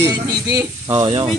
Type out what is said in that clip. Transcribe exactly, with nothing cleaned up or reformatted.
T V. Oh, yun.